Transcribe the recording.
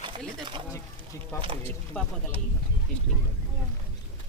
ಚಿಕ್ಕ ಪಾಪದಲ್ಲ ಈಗ.